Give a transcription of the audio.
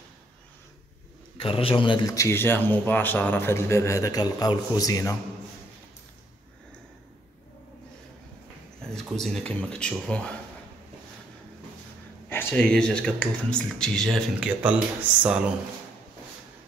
كنرجعوا من هذا الاتجاه مباشرة في هذا الباب هذا كنلقاو الكوزينة. هذه الكوزينة كما كتشوفوا حتى هي جات كطل في نفس الاتجاه فين كيطل الصالون.